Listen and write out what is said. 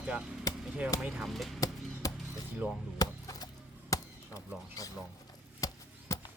ก็ไม่ใช่ว่าไม่ทำเด้ แต่ที่ลองดูครับ ชอบลองชอบลอง